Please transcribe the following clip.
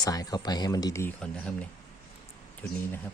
สายเข้าไปให้มันดีๆก่อนนะครับเนี่ย จุดนี้นะครับ